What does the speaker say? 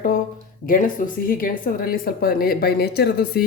ಗೆಣಸು, ಸಿಹಿ ಗೆಣಸು ಅದರಲ್ಲಿ ಸ್ವಲ್ಪ ಬೈ ನೇಚರ್ ಅದು ಸಿಹಿ.